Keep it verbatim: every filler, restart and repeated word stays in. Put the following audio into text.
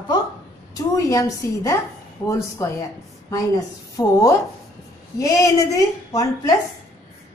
அப்போ two mc the whole square minus four a என்னது? One plus.